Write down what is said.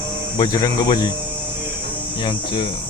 बजरंग बली यांचं.